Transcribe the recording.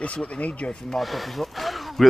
This is what they need, Joe, from my properties. Look.